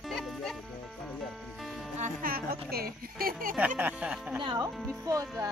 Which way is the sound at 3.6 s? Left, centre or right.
Right.